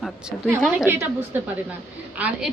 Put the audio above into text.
আচ্ছা, দুই হাত। অনেকে এটা বুঝতে পারে না। আর।